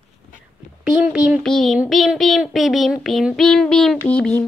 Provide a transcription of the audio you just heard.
Pim, pim, pim, pim, pim, pim, pim, pim, pim, pim, pim.